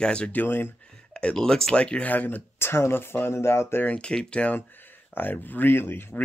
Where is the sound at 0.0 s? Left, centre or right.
Centre.